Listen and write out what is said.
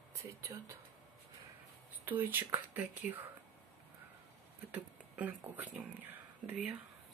Цветет. Стоечек таких. Это на кухне у меня две.